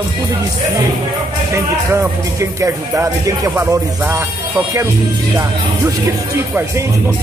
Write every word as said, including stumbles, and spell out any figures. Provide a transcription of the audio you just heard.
Tudo de si, dentro de campo, ninguém quer ajudar, ninguém quer valorizar, só quero criticar. E os que criticam a gente não.